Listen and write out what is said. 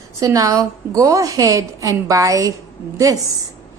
So now go ahead and buy this.